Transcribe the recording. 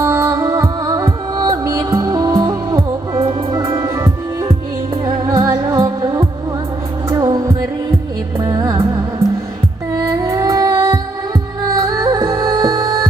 มีคู่ควงพี่อย่าหลอกลวงจงรีบมา แต่งงาน